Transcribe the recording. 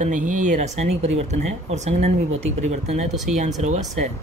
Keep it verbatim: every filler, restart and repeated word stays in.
नहीं है, ये रासायनिक परिवर्तन है और संघनन भी भौतिक परिवर्तन है, तो सही आंसर होगा स।